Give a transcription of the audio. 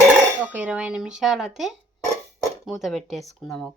ఒక 20 నిమిషాలు అయితే మూత పెట్టేసుకుందాం.